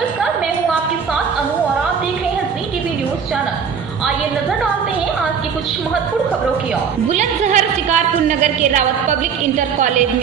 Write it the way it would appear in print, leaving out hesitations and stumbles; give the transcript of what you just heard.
नमस्कार, मैं हूं आपके साथ अनु और आप देख रहे हैं Zee TV news channel. आइए नजर डालते हैं आज की कुछ महत्वपूर्ण खबरों की ओर। बुलंदशहर शिकारपुर नगर के रावत public inter college में।